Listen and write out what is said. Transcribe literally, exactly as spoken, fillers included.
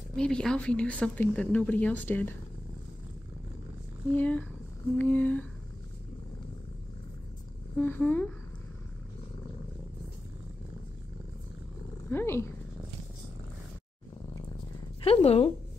Maybe Alfie knew something that nobody else did. Yeah, yeah. Uh-huh. Hi. Hello.